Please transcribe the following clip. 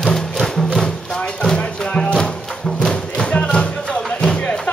来，大家一起来哦！等一下呢，就是我们的音乐。